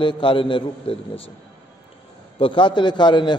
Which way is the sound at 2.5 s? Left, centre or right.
Left.